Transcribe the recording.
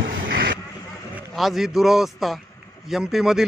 आज ही दुरवस्था MPमधील.